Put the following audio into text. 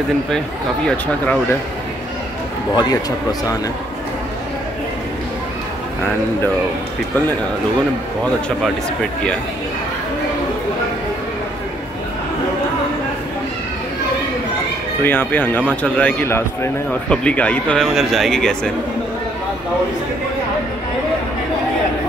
दिन पे काफ़ी अच्छा क्राउड है, बहुत ही अच्छा प्रोत्साहन है एंड पीपल ने, लोगों ने बहुत अच्छा पार्टिसिपेट किया है। तो यहाँ पे हंगामा चल रहा है कि लास्ट ट्रेन है और पब्लिक आई तो है मगर जाएगी कैसे।